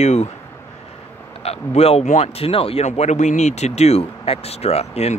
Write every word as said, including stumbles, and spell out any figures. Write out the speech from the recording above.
You will want to know, you know, what do we need to do extra in